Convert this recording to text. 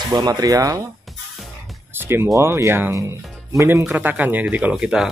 Sebuah material skim wall yang minim keretakannya. Jadi kalau kita